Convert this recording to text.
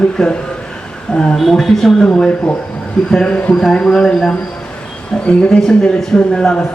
മോഷ്ടിച്ചുകൊണ്ട് പോയപ്പോൾ ഇത്തരം കൂട്ടായ്മകളെല്ലാം ഏകദേശം നിലച്ചു എന്നുള്ള അവസ്ഥ.